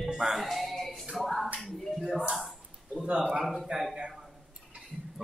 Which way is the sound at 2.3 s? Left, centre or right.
Centre.